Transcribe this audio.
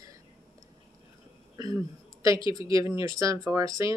Thank you for giving your son for our sins.